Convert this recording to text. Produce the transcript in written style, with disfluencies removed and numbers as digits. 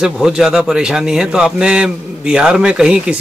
से बहुत ज़्यादा परेशानी है। तो आपने बिहार में कहीं किसी